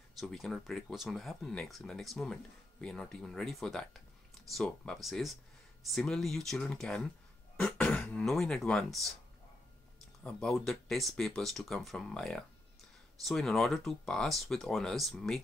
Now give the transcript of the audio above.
So we cannot predict what's going to happen next in the next moment. We are not even ready for that. So Baba says, similarly, you children can know in advance about the test papers to come from Maya. So in order to pass with honors, make